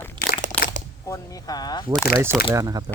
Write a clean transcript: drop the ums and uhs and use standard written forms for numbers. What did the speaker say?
คนมีขา รู้ว่าจะไลฟ์สดแล้วนะครับ